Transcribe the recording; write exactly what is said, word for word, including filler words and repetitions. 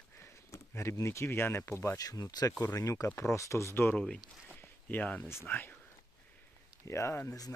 Грибників я не побачив. Ну, це коренюка просто здоровень. Я не знаю. Я не знаю.